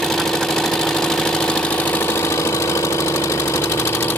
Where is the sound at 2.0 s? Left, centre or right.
Left.